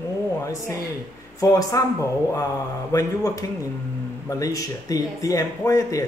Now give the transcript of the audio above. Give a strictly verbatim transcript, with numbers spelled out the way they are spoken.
Oh, I see. For example, uh, when you're working in Malaysia, the, Yes. the employer, they.